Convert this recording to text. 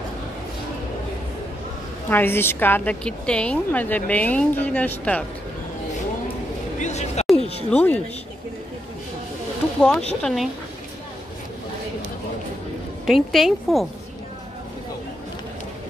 As escadas que tem, mas é bem desgastado. Luz, tu gosta, né? Tem tempo.